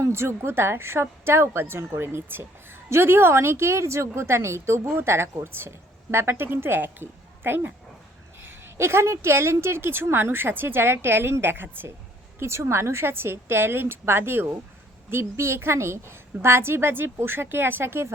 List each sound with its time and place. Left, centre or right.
0.1 s a woman's voice: right
12.4 s a woman's voice: right